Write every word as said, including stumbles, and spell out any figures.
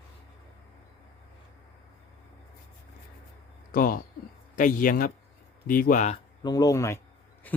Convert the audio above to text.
ก็ใกล้เคียงครับ ดีกว่าโล่งๆหน่อย